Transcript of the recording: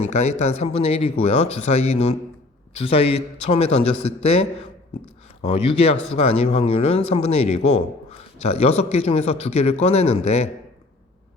일단 3분의 1이고요. 주사위 처음에 던졌을 때 유계약수가 아닐 확률은 3분의 1이고, 자, 6개 중에서 2개를 꺼내는데